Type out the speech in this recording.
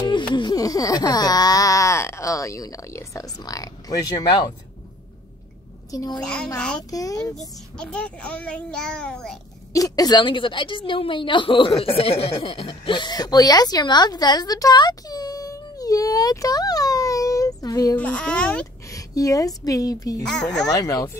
Oh, you know you're so smart. Where's your mouth? Do you know where your mouth is? I just know my nose. It sounded like you said, I just know my nose. Well, yes, your mouth does the talking. Yeah, it does. Very good. Yes, baby. He's pointing at my mouth.